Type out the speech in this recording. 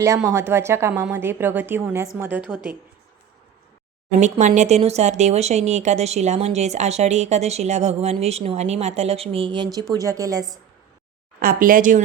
आपल्या महत्त्वाच्या कामामध्ये प्रगती होण्यास मदत होते. धार्मिक मान्यतेनुसार देवशयनी एकादशीला म्हणजेच आषाढी एकादशीला भगवान विष्णू आणि माता लक्ष्मी यांची पूजा केल्यास आपल्या जीवनात.